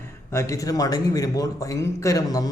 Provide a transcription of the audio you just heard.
Teacher മടങ്ങി വരുമ്പോൾ ഭയങ്കര.